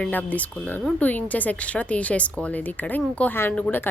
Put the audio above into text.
1.5 తీసుకున్నాను. 2 inches extra తీసేసుకోవాలి. ఇక్కడ ఇంకో హ్యాండ్ కూడా.